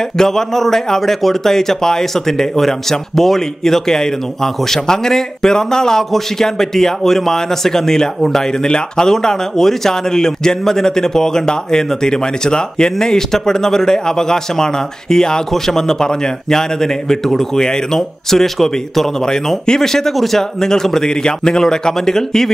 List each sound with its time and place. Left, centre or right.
0.2 s a man's voice: centre
19.2 s a man's voice: left